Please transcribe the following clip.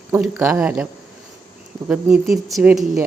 ഒരു കാലം. ഇതൊക്കെ ഇനി തിരിച്ച് വരില്ല.